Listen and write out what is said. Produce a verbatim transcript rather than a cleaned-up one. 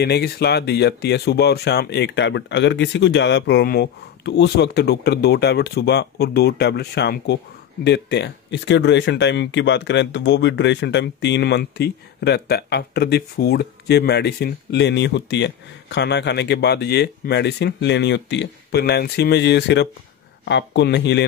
लेने की सलाह दी जाती है, सुबह और शाम एक टैबलेट। अगर किसी को ज़्यादा प्रॉब्लम हो तो उस वक्त डॉक्टर दो टैबलेट सुबह और दो टैबलेट शाम को देते हैं। इसके ड्यूरेशन टाइम की बात करें तो वो भी ड्यूरेशन टाइम तीन मंथ ही रहता है। After the food ये मेडिसिन लेनी होती है, खाना खाने के बाद ये मेडिसिन लेनी होती है। प्रेगनेंसी में ये सिरप आपको नहीं लेना।